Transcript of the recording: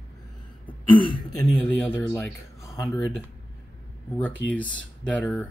Any of the other like 100 rookies that are